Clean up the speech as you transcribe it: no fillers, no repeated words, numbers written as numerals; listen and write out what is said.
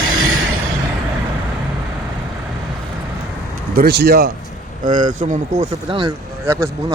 До речі, я цьому Миколу Степаняну якось був на.